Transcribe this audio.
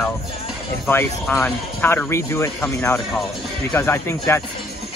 Advice on how to redo it coming out of college, because I think that's